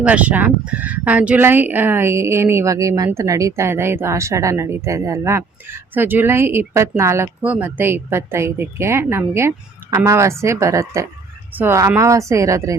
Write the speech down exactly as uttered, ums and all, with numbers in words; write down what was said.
ವರ್ಷ ಜುಲೈ ಏನು ಇವಾಗ ಈ ಮಂತ್ ನಡೀತಾ ಇದೆ, ಇದು ಆಷಾಢ ನಡೀತಾ ಇದೆ ಅಲ್ವಾ? ಸೊ ಜುಲೈ ಇಪ್ಪತ್ತ್ನಾಲ್ಕು ಮತ್ತು ಇಪ್ಪತ್ತೈದಕ್ಕೆ ನಮಗೆ ಅಮಾವಾಸ್ಯೆ ಬರುತ್ತೆ. ಸೊ ಅಮಾವಾಸ್ಯೆ ಇರೋದ್ರಿಂದ.